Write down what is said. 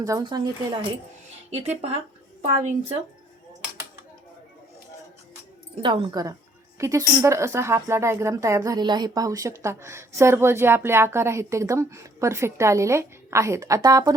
जाऊन सांगितलेलं आहे. इथे पहा, 0.25 इंच डाऊन करा. किती सुंदर असा हा आपला डायग्राम तयार झालेला आहे, पाहू शकता. सर्व जे आपले आकार आहेत ते एकदम परफेक्ट आलेले आहेत. आता आपण